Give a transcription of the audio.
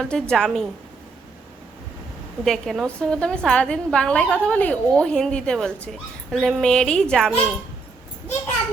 বলছে জামি। দেখেন, ওর সঙ্গে তো আমি সারাদিন বাংলায় কথা বলি, ও হিন্দিতে বলছে, বলে মেরি জামি।